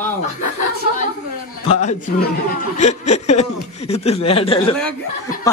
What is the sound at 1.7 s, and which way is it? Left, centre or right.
Speech, centre.